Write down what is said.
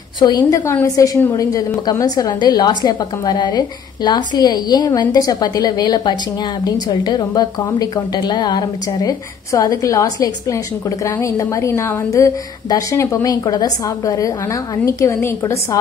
So இந்த conversation முடிஞ்சது Kamal sir வந்து லாஸ்லியா பக்கம் வராரு. லாஸ்லியா ஏன் வந்த சப்பாத்தியில் வேலை பாய்ச்சிங்க அப்படின்னு சொல்லிட்டு ரொம்ப காமெடி கவுண்டரில் ஆரம்பிச்சாரு. ஸோ அதுக்கு லாஸ்ட்ல எக்ஸ்பிளனேஷன் கொடுக்குறாங்க. இந்த மாதிரி நான் வந்து தர்ஷன் எப்பவுமே என் கூட தான் சாப்பிடுவாரு, ஆனால் அன்னைக்கு வந்து என் கூட